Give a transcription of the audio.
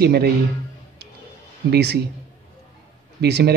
मेरा ये BC मेरा।